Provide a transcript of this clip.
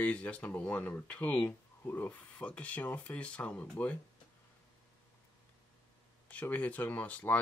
That's number one. Number two, who the fuck is she on FaceTime with, boy? She over here talking about slide.